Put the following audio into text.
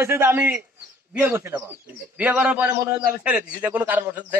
আমি বিয়ে করছিলাম, বিয়ে করার পরে মনে হয় আমি ছেড়ে দিছি, যে কোনো কারণ।